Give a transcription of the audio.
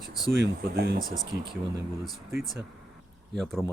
Фіксуємо, подивимося, скільки вони будуть світитися. Я.